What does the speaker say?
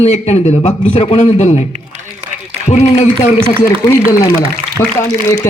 एकट्याने दिलं, बाकी दुसऱ्या कोणाने दिलं नाही. पूर्ण नववीचा वर्ग साक्षीदार, कोणीच दिलं नाही मला, फक्त अनिल एकट्याने.